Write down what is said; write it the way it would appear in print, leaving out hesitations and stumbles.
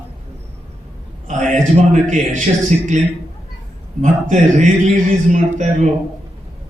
ಆ ಯಜಮಾನಕ್ಕೆ ಯಶಸ್ಸು ಸಿಕ್ಕಲಿ. ಮತ್ತೆ ರೀ ರಿಲೀಸ್ ಮಾಡ್ತಾ ಇರೋ.